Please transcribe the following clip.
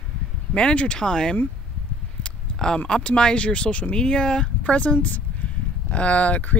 Manage your time, optimize your social media presence, create.